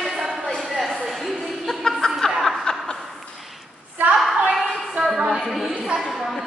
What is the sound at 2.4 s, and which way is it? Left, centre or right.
Snicker, centre.